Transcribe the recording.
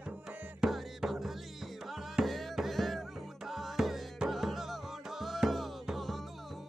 अरे बड़ली वाला रे फेरू तारे कालो डोरो बोनू।